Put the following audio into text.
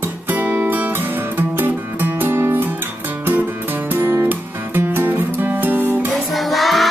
There's a